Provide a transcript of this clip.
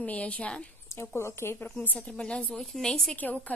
Meia já. Eu coloquei pra começar a trabalhar às 8. Nem sei que é o.